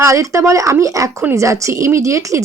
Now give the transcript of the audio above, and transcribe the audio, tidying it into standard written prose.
আদিত্য বলে, আমি এক্ষুনি যাচ্ছি, ইমিডিয়েটলি।